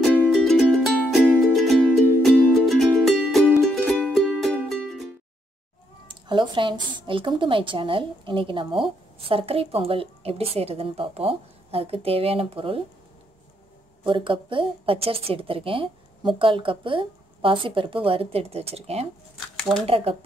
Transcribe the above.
Hello friends, welcome to my channel. இன்றைக்கி நம்ம சர்க்கரை பொங்கல் எப்படி செய்கிறதுன்னு பார்ப்போம். அதுக்கு தேவையான பொருள், ஒரு கப்பு பச்சரிசி எடுத்திருக்கேன், 3/4 கப்பு பாசிப்பருப்பு வறுத்து எடுத்து வச்சுருக்கேன், 1.5 கப்பு.